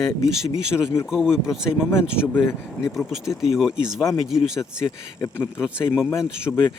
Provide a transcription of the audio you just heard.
Більше і більше розмірковую про цей момент, щоб не пропустити його, і з вами ділюся про цей момент, щоб